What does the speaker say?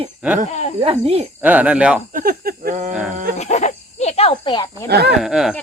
ฮะ หรืออันนี้ เออนั่นแล้ว เออ นี่98นี่ เออเออ